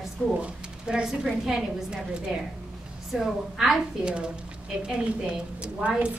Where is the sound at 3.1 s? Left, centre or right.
Centre.